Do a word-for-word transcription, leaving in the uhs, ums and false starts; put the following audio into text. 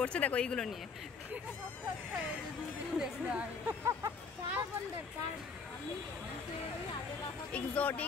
করছে দেখো এইগুলো নিয়ে। এক্সোটিক।